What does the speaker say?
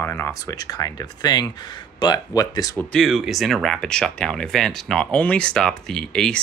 On and off switch kind of thing. But what this will do is in a rapid shutdown event, not only stop the AC